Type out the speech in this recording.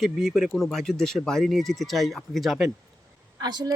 বিয়ে করে কোনো ভাই যদি দেশের বাইরে নিয়ে যেতে চাই, আপনি কি যাবেন? আসলে।